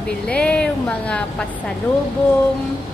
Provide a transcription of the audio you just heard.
Bili, yung mga pasalubong.